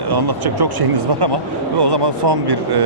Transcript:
Anlatacak çok şeyiniz var ama o zaman son bir